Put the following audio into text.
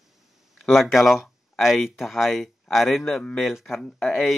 La galo ay tahay arrin meel ay.